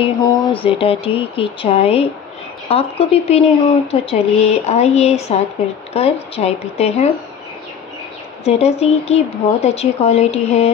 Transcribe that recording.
हूँ zeta T की चाय। आपको भी पीनी हो तो चलिए आइए साथ बैठकर चाय पीते हैं। ज़ेटा टी की बहुत अच्छी क्वालिटी है।